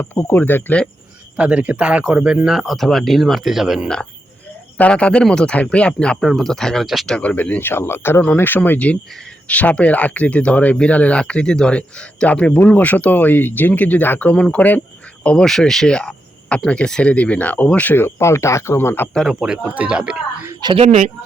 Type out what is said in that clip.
কুকুর দেখলে তাদেরকে তাড়া করবেন না অথবা ঢিল মারতে যাবেন না। তারা তাদের মতো থাকবে, আপনি আপনার মতো থাকার চেষ্টা করবেন ইনশাআল্লাহ। কারণ অনেক সময় জিন সাপের আকৃতি ধরে, বিড়ালের আকৃতি ধরে, তো আপনি ভুলবশত ওই জিনকে যদি আক্রমণ করেন, অবশ্যই সে আপনাকে ছেড়ে দিবে না, অবশ্যই পাল্টা আক্রমণ আপনার উপরে করতে যাবে। সেজন্যে।